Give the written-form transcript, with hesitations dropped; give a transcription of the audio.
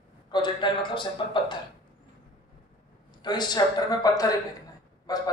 Projectile मतलब simple पत्थर। तो इस चैप्टर में पत्थर ही फेंकना है बस।